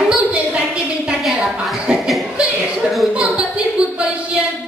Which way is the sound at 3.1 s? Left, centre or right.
Centre.